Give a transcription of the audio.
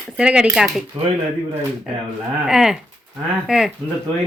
சிறகடிக்க ஆசை. தொழில் அதிபராக இருக்க தேவையில்ல. ஆ. இந்த தொழில்.